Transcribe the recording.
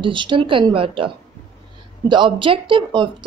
Digital Converter. The objective of